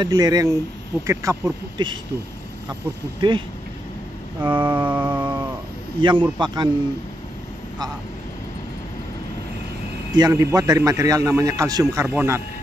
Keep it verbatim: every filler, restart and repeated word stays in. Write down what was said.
Di lereng Bukit Kapur Putih itu, Kapur Putih eh, yang merupakan uh, yang dibuat dari material namanya kalsium karbonat.